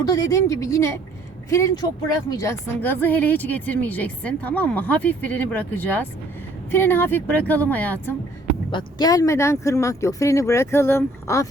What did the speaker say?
Burada dediğim gibi yine freni çok bırakmayacaksın. Gazı hele hiç getirmeyeceksin. Tamam mı? Hafif freni bırakacağız. Freni hafif bırakalım hayatım. Bak gelmeden kırmak yok. Freni bırakalım.